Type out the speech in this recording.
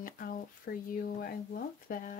Out for you. I love that.